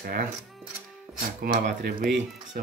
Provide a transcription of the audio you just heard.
Așa. Acum va trebui să